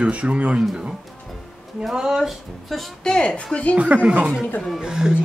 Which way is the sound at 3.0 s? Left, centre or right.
Centre.